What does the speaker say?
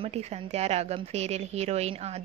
Sandhyaragam serial heroine.